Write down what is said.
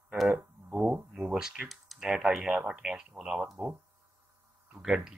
bow mover script that I have attached on our bow to get the